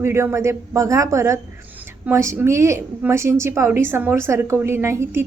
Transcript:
व्हिडिओमध्ये बघा परत. मी मशीनची पावडी समोर सरकवली नाही, ती.